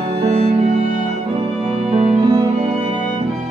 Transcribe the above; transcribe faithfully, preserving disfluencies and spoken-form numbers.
(no speech)